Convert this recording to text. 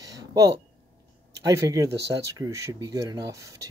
Well, I figured the set screws should be good enough